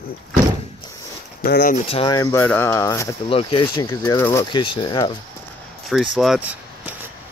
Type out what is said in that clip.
Not on the time, but at the location, because the other location didn't have free slots.